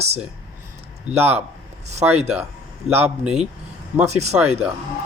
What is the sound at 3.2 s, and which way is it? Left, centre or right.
Speech, centre.